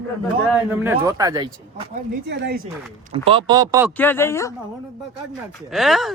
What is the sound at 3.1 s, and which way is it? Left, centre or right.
Speech, centre.